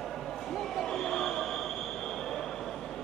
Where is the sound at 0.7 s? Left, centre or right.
Centre.